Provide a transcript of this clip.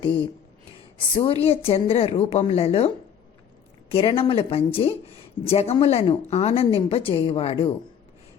సూర్య చంద్ర రూపములలో కిరణములు పంచి జగములను ఆనందింపచేయువాడు.